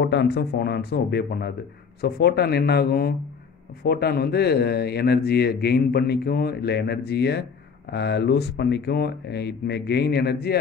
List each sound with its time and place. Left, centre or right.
0.0 s a man's voice: left